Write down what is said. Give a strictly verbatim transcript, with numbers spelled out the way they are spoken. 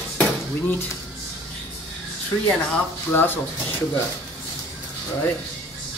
We need three and a half glass of sugar, right?